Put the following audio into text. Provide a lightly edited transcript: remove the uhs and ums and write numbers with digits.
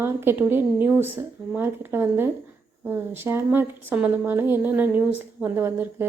மார்க்கெட்டுடைய news, மார்க்கெட்டில் வந்து share market சம்மந்தமான என்னென்ன நியூஸ் வந்து வந்திருக்கு.